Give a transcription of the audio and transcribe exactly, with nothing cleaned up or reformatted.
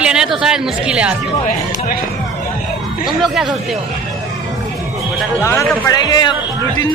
लेना है तो शायद मुश्किल है आज। तुम लोग क्या सोचते हो? लाना तो पड़ेगा अब रूटीन।